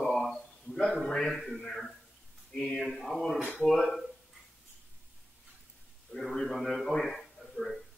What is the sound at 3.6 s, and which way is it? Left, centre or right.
Speech, centre.